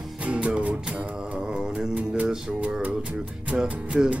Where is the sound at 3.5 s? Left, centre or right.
Centre.